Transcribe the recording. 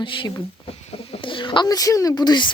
Вночі будуть. А вночі вони будуть.